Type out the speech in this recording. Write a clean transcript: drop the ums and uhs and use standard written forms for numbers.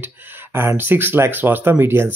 and 6 lakhs was the median.